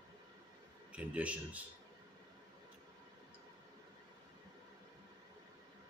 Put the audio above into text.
conditions.